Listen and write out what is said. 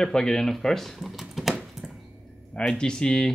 Plug it in, of course. All right, DC